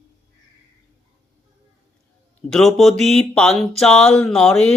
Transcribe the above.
Draupadi Panchal Naresh.